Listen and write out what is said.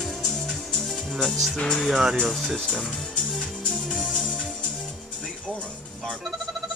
And that's through the audio system. The aura are.